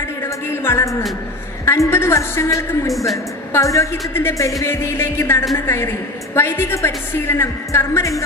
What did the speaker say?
ഇടവകയിൽ വളർന്ന് 50 വർഷങ്ങൾക്ക് മുൻപ് പൗരോഹിത്യത്തിന്റെ ബലിവേദിയിലേക്ക് നടന്നു കയറി വൈദിക പരിശീലനം കർമ്മരംഗ.